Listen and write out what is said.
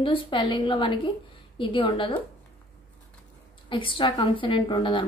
స్పెల్లింగ్లో మనకి ఇది ఉండదు, ఎక్స్ట్రా కన్సనెంట్ ఉండదు.